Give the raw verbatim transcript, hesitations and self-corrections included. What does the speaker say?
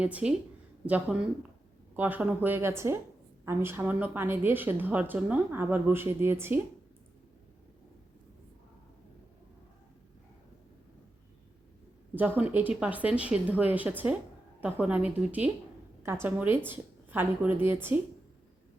দিয়েছি। যখন কষানো হয়ে গেছে, আমি সামান্য পানি দিয়ে সেদ্ধ হওয়ার জন্য আবার বসিয়ে দিয়েছি। যখন এইটি পারসেন্ট সিদ্ধ হয়ে এসেছে, তখন আমি দুইটি কাঁচামরিচ ফালি করে দিয়েছি।